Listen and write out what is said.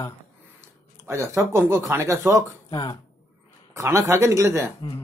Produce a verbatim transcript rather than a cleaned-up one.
अच्छा, सबको हमको खाने का शौक। हाँ। खाना खा के निकले थे।